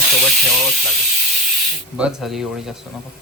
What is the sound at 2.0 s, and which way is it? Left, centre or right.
Speech, centre.